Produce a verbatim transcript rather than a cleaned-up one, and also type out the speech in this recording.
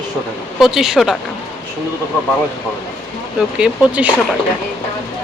টাকা। পঁচিশশো টাকা। সুন্দর জুতো পুরো বাংলাদেশে পাবেন না। ওকে, পঁচিশশো টাকা।